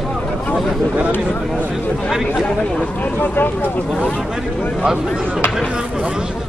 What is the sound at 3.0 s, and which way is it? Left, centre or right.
Speech, left.